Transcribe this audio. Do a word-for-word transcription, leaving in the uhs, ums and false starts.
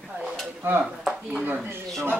Ha, bundaymış. Tamam.